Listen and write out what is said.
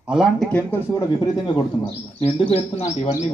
అలాంటి కెమికల్స్ కూడా విపరీతంగా కొడుతున్నారు. నేను ఎందుకు చెప్తున్నా అంటే ఇవన్నీ.